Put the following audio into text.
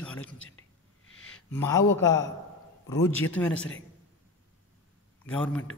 ఆలోచించండి. మా ఒక రోజు జీతమైనా సరే గవర్నమెంట్.